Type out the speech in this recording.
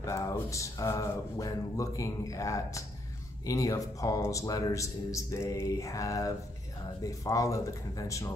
About when looking at any of Paul's letters is they follow the conventional